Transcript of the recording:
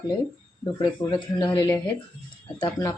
आपले ढोकळे पूर्ण थंड झालेले आहेत. आता आपण.